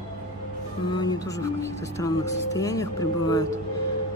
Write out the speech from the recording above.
Но они тоже в каких-то странных состояниях пребывают.